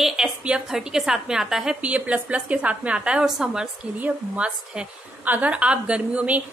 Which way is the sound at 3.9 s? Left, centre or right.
Right.